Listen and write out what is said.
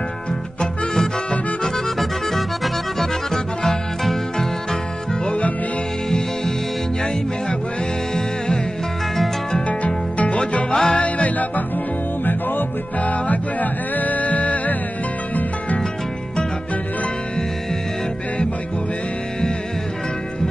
Ogami ñaime hague Ojováiva la pa'ũme opytava'ekue ha'e Taperépema oikove.